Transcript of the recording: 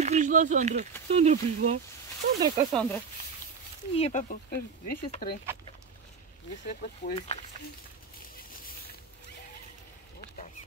Пришла Сандра. Сандра пришла. Сандра, Кассандра. Нет, а тут скажи, две сестры. Две светлых повести. Вот так.